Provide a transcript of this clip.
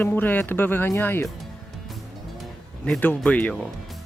Мура, я тебе виганяю. Не довби його.